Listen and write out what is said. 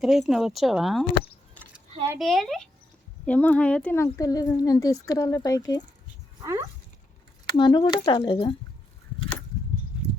క్రీత్, నువ్వు వచ్చావా? ఏమో హయాతి, నాకు తెలియదు, నేను తీసుకురాలే పైకి. మను కూడా రాలేదు.